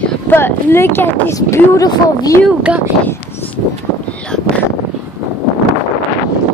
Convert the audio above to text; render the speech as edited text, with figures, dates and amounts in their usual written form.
But look at this beautiful view, guys. Look.